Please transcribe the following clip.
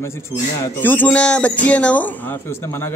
मैं सिर्फ छूने आया था। क्यों छूना है? बच्ची है ना वो। हाँ, फिर उसने मना।